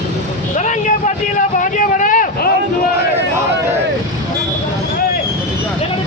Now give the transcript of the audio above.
जरांगे पाटील, आप आगे बढ़ो, हम तुम्हारे साथ हैं.